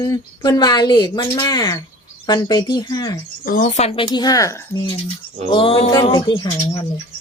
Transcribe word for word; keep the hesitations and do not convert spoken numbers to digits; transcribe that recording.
เพิ่นว่าเลขมันมาฟันไปที่ห้า อ๋อฟันไปที่ห้า แม่น โอ้ เพิ่นฟันไปที่หางวันนี้